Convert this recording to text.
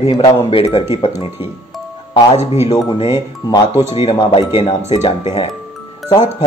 भीमराव अंबेडकर की पत्नी थी। आज भी लोग उन्हें मातोश्री रमाबाई के नाम से जानते हैं। 7।